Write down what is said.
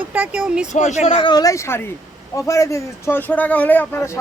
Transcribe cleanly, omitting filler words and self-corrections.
কেউ মিস করবেন না। 600 টাকা হলেই শাড়ি অফারে দিয়ে দিচ্ছি, 600 টাকা হলেই আপনারা।